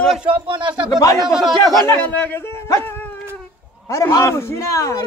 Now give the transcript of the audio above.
সব নাস্তা। ভাই, তো কি এখন না? আরে মানুষই না।